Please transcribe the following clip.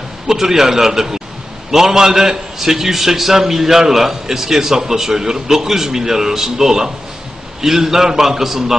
Bu tür yerlerde kullanılıyor. Normalde 880 milyarla, eski hesapla söylüyorum, 900 milyar arasında olan İller Bankası'ndan